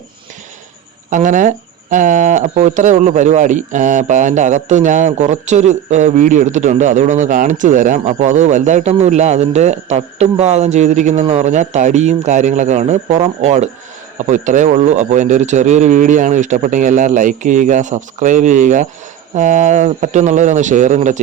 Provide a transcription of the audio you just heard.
അങ്ങനെ അപ്പോൾ ഇത്രയേ ഉള്ളൂ പരിപാടി. അപ്പം അതിന്റെ അകത്ത് ഞാൻ കുറച്ചൊരു വീഡിയോ എടുത്തിട്ടുണ്ട്, അതുകൂടെ ഒന്ന് കാണിച്ചു തരാം. അപ്പോൾ അത് വലുതായിട്ടൊന്നുമില്ല, അതിന്റെ തട്ടും ഭാഗം ചെയ്തിരിക്കുന്നതെന്ന് പറഞ്ഞാൽ തടിയും കാര്യങ്ങളൊക്കെ ആണ്, പുറം ഓട്. അപ്പോൾ ഇത്രയേ ഉള്ളൂ. അപ്പോൾ എന്റെ ഒരു ചെറിയൊരു വീഡിയോ ആണ്. ഇഷ്ടപ്പെട്ടെങ്കിൽ എല്ലാവരും ലൈക്ക് ചെയ്യുക, സബ്സ്ക്രൈബ് ചെയ്യുക, പറ്റുമെന്നുള്ളവരൊന്ന് ഷെയറും കൂടെ ചെയ്യുക.